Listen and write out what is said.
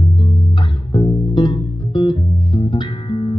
(no speech)